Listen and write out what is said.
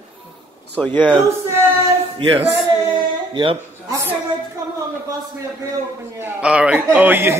So yeah. Deuces. Yes. Ready? Yep. I can't wait to come home and bust me a beer open, y'all. All right. Oh yeah.